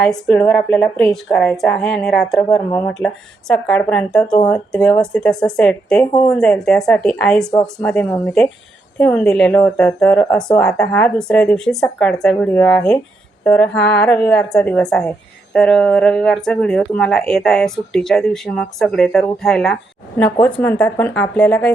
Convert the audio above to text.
हाय स्पीडवर आपल्याला फ्रीज करायचं आहे आणि रात्रभर मग म्हटलं सकाळपर्यंत तो व्यवस्थित असं सेट ते होऊन जाईल. त्यासाठी आईस बॉक्समध्ये मग मी ते ठेवून दिलेलं होतं. तर असो, आता हा दुसऱ्या दिवशी सकाळचा व्हिडिओ आहे. तर हा रविवारचा दिवस आहे. तर रविवारचा व्हिडिओ तुम्हाला येत आहे सुट्टीच्या दिवशी. मग सगळे तर उठायला नकोच म्हणतात, पण आपल्याला काही.